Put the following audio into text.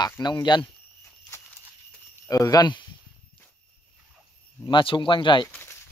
Các nông dân ở gần mà xung quanh rẫy.